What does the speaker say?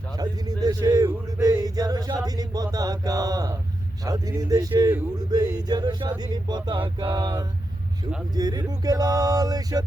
স্বাধীন দেশে উড়বে যেন স্বাধীন পতাকা, স্বাধীন দেশে উড়বে যেন স্বাধীন পতাকা। সবুজের বুকে লাল।